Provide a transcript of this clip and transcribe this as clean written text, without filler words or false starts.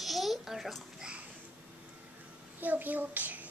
Okay, Earl. You'll be okay.